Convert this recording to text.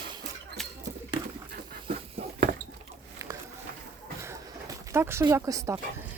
Так що якось так.